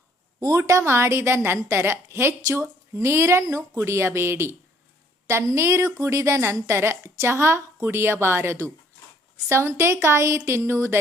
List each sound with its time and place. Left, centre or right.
0.3 s a woman's voice: right